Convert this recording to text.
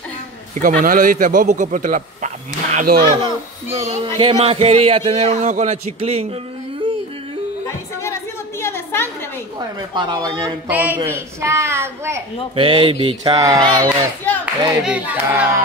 Y como no lo diste vos, buscó por te la pamado. ¿Qué más quería tener un hijo con la Chiclín? Ahí se hubiera sido tía de sangre, ve. Ay, me paraba en entonces. Baby shower. Baby shower. Baby shower.